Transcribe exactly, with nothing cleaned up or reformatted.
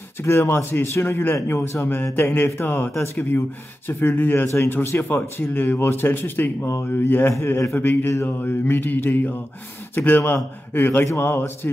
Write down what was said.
Så glæder jeg mig til Sønderjylland jo, som er dagen efter, og der skal vi jo selvfølgelig altså introducere folk til øh, vores talsystem og øh, ja, alfabetet og øh, MitID, og så glæder jeg mig øh, rigtig meget også til.